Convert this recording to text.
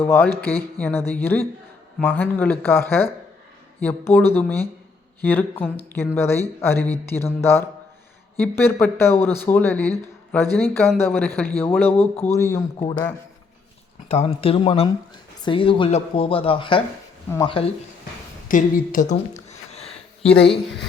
வாழ்க்கை எனது இரு மகன்களுக்காக எப்பொழுதுமே இருக்கும் என்பதை அறிவித்திருந்தார். இப்பேற்பட்ட ஒரு சூழலில் ரஜினிகாந்த் அவர்கள் எவ்வளவோ கூறியும் கூட தான் திருமணம் செய்து கொள்ளப் போவதாக மகள் தெரிவித்ததும் இதை.